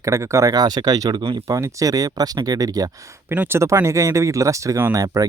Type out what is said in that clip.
ഇടയ്ക്ക് കുറേ കാശൊക്കെ അയച്ചു കൊടുക്കും. ഇപ്പോൾ അവന് ചെറിയ പ്രശ്നമൊക്കെ ആയിട്ടിരിക്കുക. പിന്നെ ഉച്ചത്തെ പണി കഴിഞ്ഞിട്ട് വീട്ടിൽ റെസ്റ്റ് എടുക്കാൻ വന്നത്. എപ്പോഴാണ്.